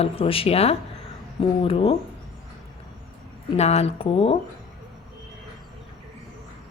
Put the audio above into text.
ಕ್ರೋಶಿಯಾ 3, 4.